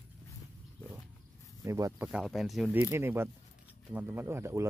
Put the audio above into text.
Tuh. Ini buat bekal pensiun dini nih buat teman-teman. Ada ular.